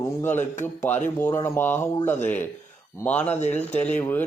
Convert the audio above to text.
உங்களுக்கு பரிபூரணமாக உள்ளது. மனதில் தெளிவு.